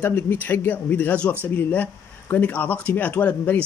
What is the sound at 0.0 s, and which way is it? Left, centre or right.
Speech, left.